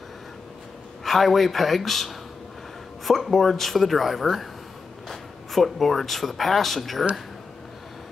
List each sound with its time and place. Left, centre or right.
1.0 s a woman's voice: centre